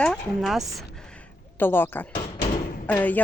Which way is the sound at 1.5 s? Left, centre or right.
Left.